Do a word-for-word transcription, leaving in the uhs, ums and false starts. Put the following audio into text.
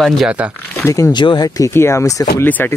बन जाता, लेकिन जो है ठीक ही है, हम इससे फुल्ली सेटिस्फाइड।